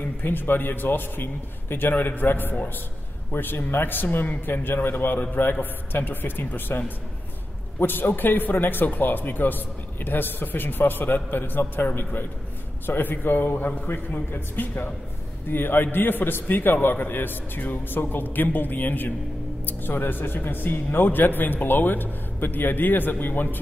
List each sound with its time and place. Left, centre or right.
0.2 s a man's voice: left
7.8 s a man's voice: left